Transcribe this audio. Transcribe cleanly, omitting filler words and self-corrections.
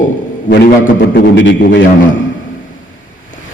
വെളിവാക്കപ്പെട്ടുകൊണ്ടിരിക്കുകയാണ്.